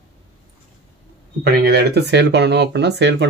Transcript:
இப்போ நீங்கள் இதை எடுத்து சேல் பண்ணணும் அப்படின்னா சேல்.